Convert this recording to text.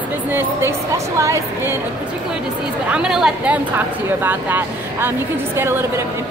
Business. They specialize in a particular disease, but I'm gonna let them talk to you about that. You can just get a little bit of